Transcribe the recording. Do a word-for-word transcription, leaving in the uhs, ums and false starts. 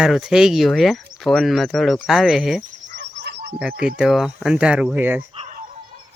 અંધારું થઈ ગયું છે, ફોનમાં થોડુંક આવે છે, બાકી તો અંધારું છે.